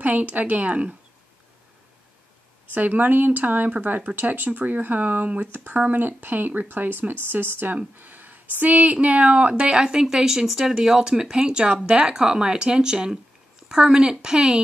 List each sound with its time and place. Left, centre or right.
0.0 s speech: right
2.7 s speech: right; by 14.6 s centre